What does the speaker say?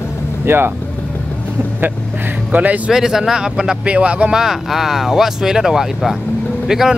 Ya. Kalau lai suai di sanak pandapek awak ko mah, awak suai lah dek awak gitu ah. Tapi kalau